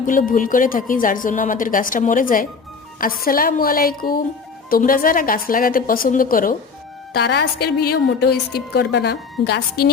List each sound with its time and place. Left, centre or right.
0.0 s a woman's voice: left